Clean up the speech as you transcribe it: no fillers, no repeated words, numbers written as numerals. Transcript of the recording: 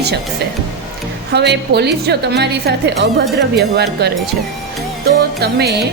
શકશે. હવે પોલીસ જો તમારી સાથે અભદ્ર વ્યવહાર કરે છે તો તમે